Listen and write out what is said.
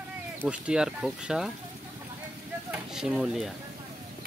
কুষ্টিয়ার খোকসা শিমুলিয়া।